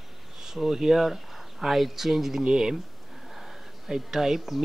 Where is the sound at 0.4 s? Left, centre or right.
Centre.